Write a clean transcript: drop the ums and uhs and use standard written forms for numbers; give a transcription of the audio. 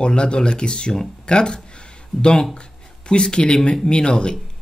On l'a dans la question 4. Donc, puisqu'il est minoré.